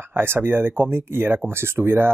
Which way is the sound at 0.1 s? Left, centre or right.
Right.